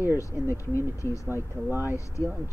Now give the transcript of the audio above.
Players in the communities like to lie, steal, and